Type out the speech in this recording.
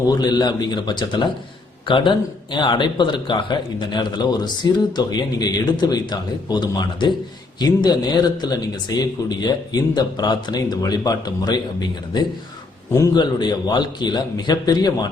ஊரில் இல்லை அப்படிங்கிற பட்சத்தில் கடன் அடைப்பதற்காக இந்த நேரத்தில் ஒரு சிறு தொகையை நீங்கள் எடுத்து வைத்தாலே போதுமானது. இந்த நேரத்தில் நீங்கள் செய்யக்கூடிய இந்த பிரார்த்தனை, இந்த வழிபாட்டு முறை அப்படிங்கிறது உங்களுடைய வாழ்க்கையில மிகப்பெரிய மாற்றம்.